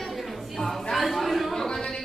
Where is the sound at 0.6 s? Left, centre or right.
Centre.